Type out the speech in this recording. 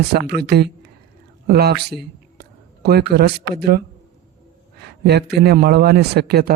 સમૃદ્ધિ લાવશે. કોઈક રસપ્રદ વ્યક્તિને મળવાની શક્યતા.